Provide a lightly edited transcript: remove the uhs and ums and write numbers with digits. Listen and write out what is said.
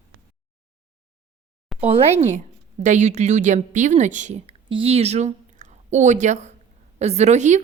Олені дають людям півночі їжу, одяг, з рогів.